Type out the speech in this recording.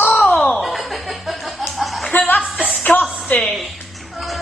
Oh! That's disgusting.